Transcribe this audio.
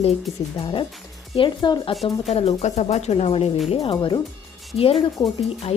ಉಲ್ಲೇಖಿಸಿದ್ದಾರೆ. 2019ರ ಲೋಕಸಭಾ ಚುನಾವಣೆ ವೇಳೆ ಅವರು 2 ಕೋಟಿ.